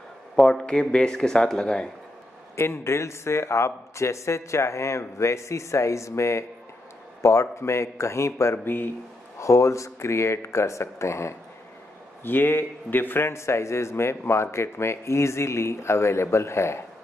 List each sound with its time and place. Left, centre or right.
0.4 s a man's voice: centre
2.5 s a man's voice: left
8.6 s speech: left
9.4 s a man's voice: left
12.2 s speech: left
13.3 s a man's voice: left